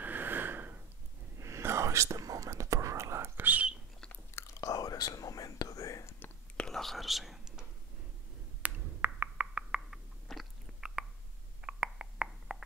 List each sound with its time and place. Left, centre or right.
0.0 s a sound: right
1.4 s whispering: right
4.4 s whispering: left
6.0 s whispering: left
6.5 s whispering: centre
8.6 s a sound: centre
9.5 s frog: centre
10.2 s biting: centre
11.6 s a sound: centre